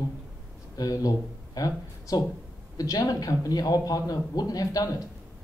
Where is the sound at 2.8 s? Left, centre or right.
Left.